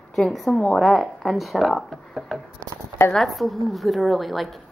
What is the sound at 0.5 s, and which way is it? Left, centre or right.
Speech, centre.